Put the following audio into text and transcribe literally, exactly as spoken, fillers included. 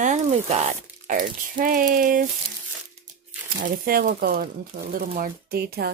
Then we've got our trays. Like I said, we'll go into a little more detail.